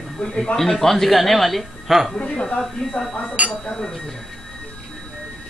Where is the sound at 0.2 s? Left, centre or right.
Centre.